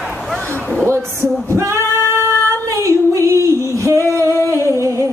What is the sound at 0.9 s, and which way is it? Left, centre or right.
Heart murmur, right.